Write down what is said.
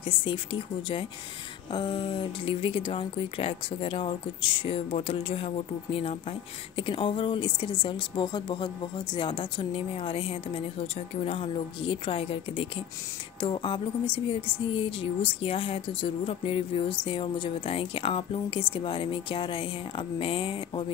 कि सेफ्टी हो जाए, डिलीवरी के दौरान कोई क्रैक्स वगैरह और कुछ बोतल जो है वो टूटने ना पाए। लेकिन ओवरऑल इसके रिज़ल्ट्स बहुत बहुत बहुत ज़्यादा सुनने में आ रहे हैं, तो मैंने सोचा क्यों ना हम लोग ये ट्राई करके देखें। तो आप लोगों में से भी अगर किसी ने ये यूज़ किया है तो ज़रूर अपने रिव्यूज़ दें और मुझे बताएं कि आप लोगों के इसके बारे में क्या राय है। अब मैं और।